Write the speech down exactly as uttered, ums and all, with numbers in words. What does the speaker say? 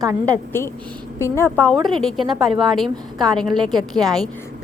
കണ്ടെത്തി. പിന്നെ പൗഡർ ഇടിക്കുന്ന പരിപാടിയും കാര്യങ്ങളിലേക്കൊക്കെ ആയി.